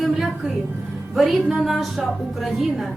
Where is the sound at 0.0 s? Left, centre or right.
Centre.